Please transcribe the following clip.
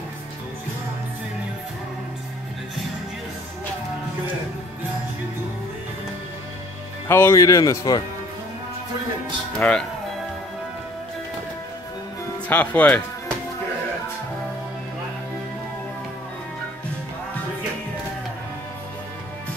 How long are you doing this for? 3 minutes. All right. It's halfway. Good.